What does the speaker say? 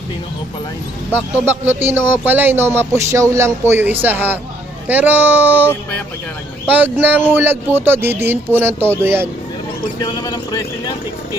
Tino Opaline. Back to back Lutino Opaline, no? Mapusyaw lang po yung isa ha. Pero Yung pa yan pagka nagmag. pag nangulag po to, didiin po ng todo yan. Pero mapusyaw naman ang presyo niya, 6K.